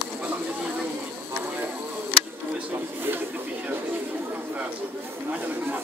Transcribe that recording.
Внимательно.